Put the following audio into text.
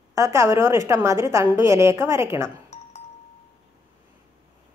അതൊക്കെ അവരവരുടെ ഇഷ്ടം മാതിരി തണ്ടും ഇലയൊക്കെ വരയ്ക്കണം.